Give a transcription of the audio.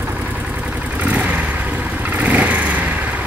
(no speech)